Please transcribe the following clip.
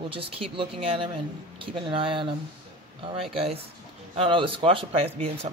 We'll just keep looking at them and keeping an eye on them. All right, guys. I don't know, the squash will probably have to be in something.